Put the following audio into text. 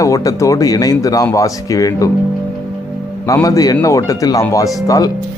ஓட்டத்தோடு இணைந்து நாம் வாசிக்க வேண்டும். நமது எண்ண ஓட்டத்தில் நாம் வாசித்தால்.